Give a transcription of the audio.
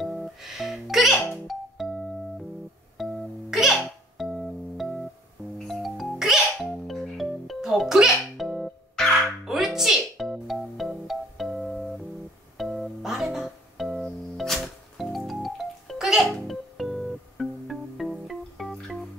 크게! 크게! 크게! 더 크게! 옳지! 말해봐. 크게!